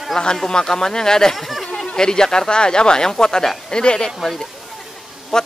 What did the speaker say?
Lahan pemakamannya nggak ada. Kayak di Jakarta aja. Apa? Yang pot ada? Ini dek, kembali dek. Pot.